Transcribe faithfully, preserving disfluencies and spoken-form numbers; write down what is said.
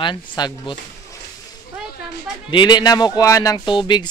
Sagbot. Dili na mo kuan ng tubig.